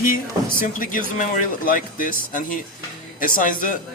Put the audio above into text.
He simply gives the memory like this, and he assigns the